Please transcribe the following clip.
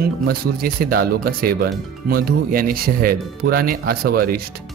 मसूर जैसे दालों का सेवन, मधु यानी शहद, पुराने आसवारिष्ट।